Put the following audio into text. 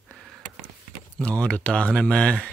No, dotáhneme.